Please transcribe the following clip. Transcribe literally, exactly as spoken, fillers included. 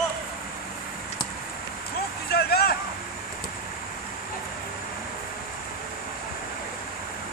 Çok güzel be.